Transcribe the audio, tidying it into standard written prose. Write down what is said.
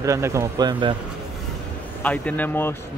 Grande, como pueden ver. Ahí tenemos